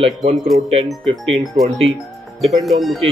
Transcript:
Like 1 crore, 10, 15, 20, depend on location.